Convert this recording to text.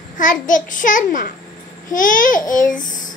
Hardik Sharma. He is